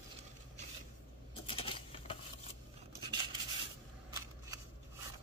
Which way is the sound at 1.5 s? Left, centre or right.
Centre.